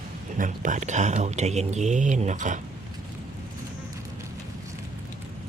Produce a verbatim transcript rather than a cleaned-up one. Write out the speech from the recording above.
นั่งปาดขาเอาใจเย็นๆเนาะค่ะ